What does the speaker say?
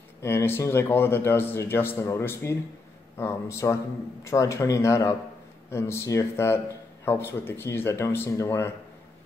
And it seems like all that that does is adjust the motor speed. So I can try turning that up and see if that helps with the keys that don't seem to want to.